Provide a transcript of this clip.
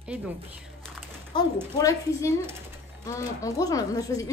Et donc, en gros, pour la cuisine, en gros, on a choisi.